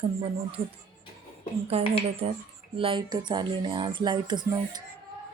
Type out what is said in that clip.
बनवत होते. पण काय झालं, त्यात लाईटच आली नाही. आज लाईटच नव्हती.